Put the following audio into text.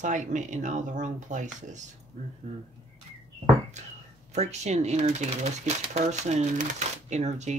Excitement in all the wrong places. Friction energy. Let's get your person's energy.